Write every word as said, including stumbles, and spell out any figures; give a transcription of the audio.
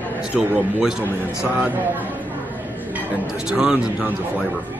Still real moist on the inside, and just tons and tons of flavor.